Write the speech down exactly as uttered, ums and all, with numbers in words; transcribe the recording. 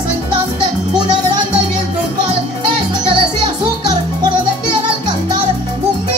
Representante, una grande y bien triunfal, esa que decía azúcar por donde quiera al cantar. Un